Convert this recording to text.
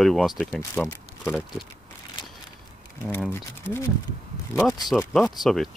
Wants, they can come collect it. And yeah, lots of it.